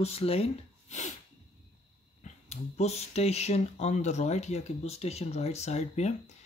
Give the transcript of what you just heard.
Bus lane, bus station on the right, या कि bus station right side पे है।